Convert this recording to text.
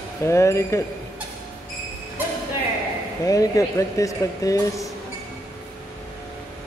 Very good. Very good. Practice, practice.